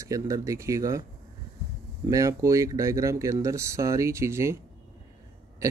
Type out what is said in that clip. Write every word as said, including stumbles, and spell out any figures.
के अंदर देखिएगा, मैं आपको एक डायग्राम के अंदर सारी चीज़ें।